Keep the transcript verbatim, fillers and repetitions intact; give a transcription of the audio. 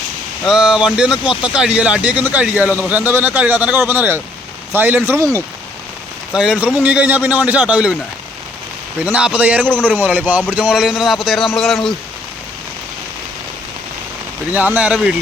ആ, വണ്ടി ഒന്ന് മൊത്തം കഴുകിയാലോ, അടിയൊക്കെ ഒന്ന് കഴുകിയാലോ എന്ന്. പക്ഷേ എന്താ പിന്നെ കഴുകാത്തതിന്റെ കുഴപ്പമെന്ന് അറിയാം, സൈലൻസർ മുങ്ങും. സൈലൻസർ മുങ്ങി കഴിഞ്ഞാൽ പിന്നെ വണ്ടി സ്റ്റാർട്ടാവില്ല. പിന്നെ പിന്നെ നാൽപ്പത്തയ്യായിരം കൊടുക്കേണ്ടി വരും മുതലാളി. പാവം പിടിച്ച മുതലാളി എന്തിനാ നാൽപ്പത്തയ്യായിരം നമ്മൾ കളയണത്? പിന്നെ ഞാൻ നേരെ വീട്ടിൽ.